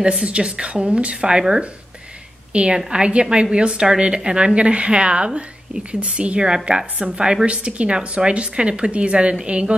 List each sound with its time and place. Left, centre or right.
0.0 s a woman's voice: right
2.5 s a woman's voice: right